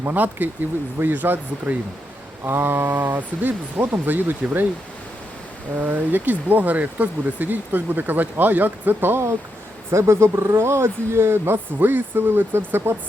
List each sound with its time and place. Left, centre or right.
0.0 s speech: right
2.4 s speech: right
5.7 s speech: right